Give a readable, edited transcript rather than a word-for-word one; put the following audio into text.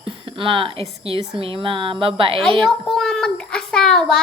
Excuse me, mababait. Ayoko nga mag-asawa.